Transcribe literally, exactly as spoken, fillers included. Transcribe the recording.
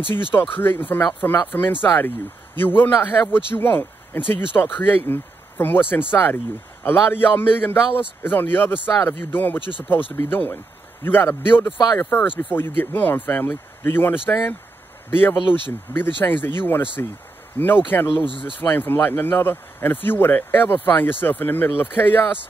Until you start creating from out, from out, from inside of you. You will not have what you want until you start creating from what's inside of you. A lot of y'all million dollars is on the other side of you doing what you're supposed to be doing. You gotta build the fire first before you get warm, family. Do you understand? Be evolution. Be the change that you wanna see. No candle loses its flame from lighting another. And if you were to ever find yourself in the middle of chaos,